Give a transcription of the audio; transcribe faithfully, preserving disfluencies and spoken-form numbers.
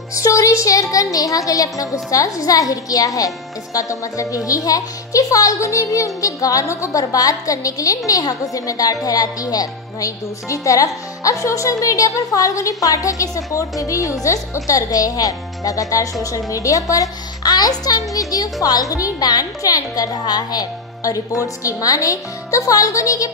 Story share कर नेहा के लिए अपना गुस्सा जाहिर किया है। इसका तो मतलब यही है कि फाल्गुनी भी उनके गानों को बर्बाद करने के लिए नेहा को जिम्मेदार ठहराती है। वहीं दूसरी तरफ अब सोशल मीडिया पर फाल्गुनी पाठक के सपोर्ट में भी यूजर्स उतर गए हैं। लगातार सोशल मीडिया पर I stand with you Falguni ban trend कर रहा है और रिपोर्ट्स की माने तो फाल्गुनी के।